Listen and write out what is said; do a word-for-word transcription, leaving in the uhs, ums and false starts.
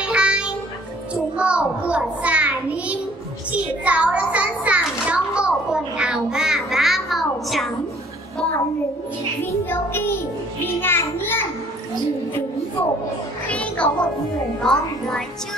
Hai, chúng mở cửa xà lim, chị Sáu đã sẵn sàng trong bộ quần áo bà ba màu trắng. Bọn lính vì hiếu kỳ, vì ngạc nhiên, vì kính phục khi có một người con gái chưa.